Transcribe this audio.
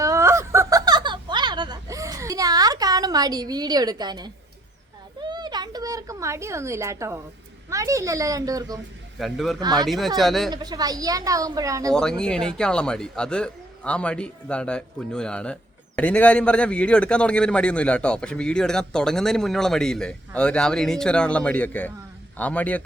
പോടാ. പിന്നെ ആർക്കാണ് മടി വീഡിയോ എടുക്കാന്? അത് രണ്ടുപേർക്കും മടിയൊന്നുമില്ല കേട്ടോ. മടിയില്ലല്ലോ രണ്ടുപേർക്കും. രണ്ടുപേർക്കും മടിന്ന് വെച്ചാല് പക്ഷെ വയ്യാണ്ടാവുമ്പോഴാണ് ഉറങ്ങി എണീക്കാനുള്ള മടി. അത് ആ മടി ഇതാണ്ട് കുഞ്ഞൂനാണ്. മടീന്റെ കാര്യം പറഞ്ഞാൽ വീഡിയോ എടുക്കാൻ തുടങ്ങിയ പിന്നെ മടിയൊന്നുമില്ല കേട്ടോ. പക്ഷെ വീഡിയോ എടുക്കാൻ തുടങ്ങുന്നതിന് മുന്നുള്ള മടിയില്ലേ, അത് രാവിലെ എണീച്ച് വരാനുള്ള മടിയൊക്കെ, ആ മടിയൊക്കെ.